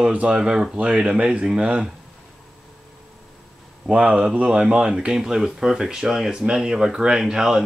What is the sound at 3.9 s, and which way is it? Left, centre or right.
Speech, centre.